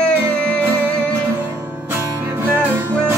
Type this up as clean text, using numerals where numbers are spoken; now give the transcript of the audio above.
Get married when